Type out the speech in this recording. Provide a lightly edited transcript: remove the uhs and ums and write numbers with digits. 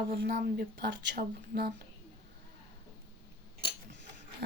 Bundan, bir parça bundan.